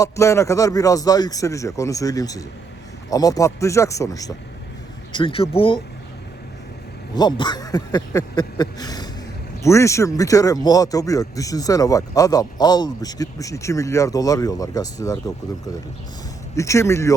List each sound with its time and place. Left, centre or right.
0.0 s speech: centre
7.2 s speech: centre
16.6 s speech: centre